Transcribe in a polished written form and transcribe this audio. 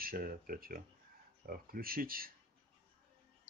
Опять ее включить.